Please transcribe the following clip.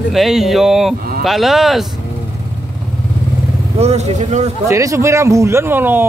Lah iya, bales. Lurus disit lurus. Jadi supir ambulan mono.